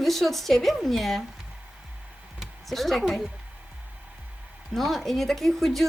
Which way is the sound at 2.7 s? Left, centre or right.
Centre.